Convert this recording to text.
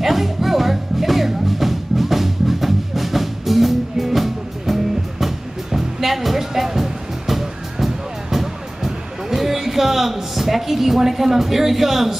Elliot Brewer, come here. Natalie, where's Becky? Here he comes. Becky, do you want to come up here? Here he comes.